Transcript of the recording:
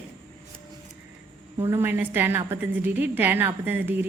1 minus tan 45 degree, tan 45 degree.